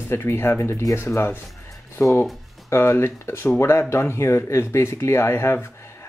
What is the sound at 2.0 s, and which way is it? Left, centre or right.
Speech, left.